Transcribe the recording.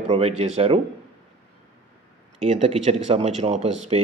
Provide చేశారు. ఇంత కిచెన్కి సంబంధించిన ఓపెన్ స్పేస్.